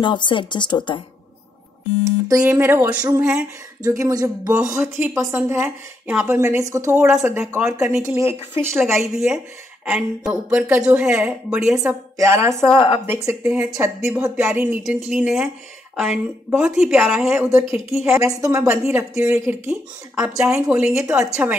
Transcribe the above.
Knob से adjust होता है। तो ये मेरा वॉशरूम है जो कि मुझे बहुत ही पसंद है। यहाँ पर मैंने इसको थोड़ा सा डेकोर करने के लिए एक फिश लगाई हुई है एंड ऊपर का जो है बढ़िया सा प्यारा सा आप देख सकते हैं, छत भी बहुत प्यारी neat and clean है एंड बहुत ही प्यारा है। उधर खिड़की है, वैसे तो मैं बंद ही रखती हूँ ये खिड़की, आप चाहें खोलेंगे तो अच्छा।